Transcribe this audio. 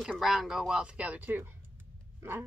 Pink and brown go well together too.